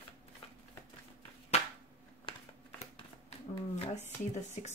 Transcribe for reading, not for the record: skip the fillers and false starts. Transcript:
I see the Six